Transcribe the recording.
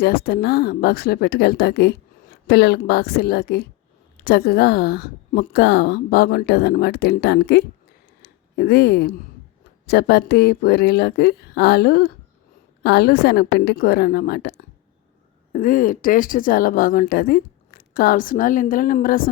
చేస్తున్నా బాక్స్లో పెట్టుకెళ్తాకి, పిల్లలకి బాక్సుల్లోకి చక్కగా ముక్క బాగుంటుంది అన్నమాట తినటానికి. ఇది చపాతీ పూరీలోకి ఆలు శనగపిండి కూర అన్నమాట. ఇది టేస్ట్ చాలా బాగుంటుంది. కావాల్సిన వాళ్ళు ఇందులో నిమ్మరసం.